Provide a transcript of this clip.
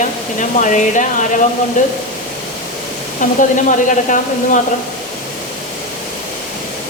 പിന്നെ മഴയുടെ ആരവം കൊണ്ട് നമുക്കതിനെ മറികടക്കാം എന്ന് മാത്രം.